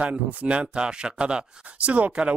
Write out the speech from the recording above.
Hufnaanta shaqada sidoo kale.